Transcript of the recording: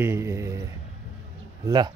ए, ल।